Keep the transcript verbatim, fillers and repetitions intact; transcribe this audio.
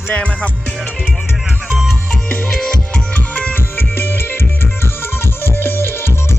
แรงนะครับ พร้อมใช้งานนะครับ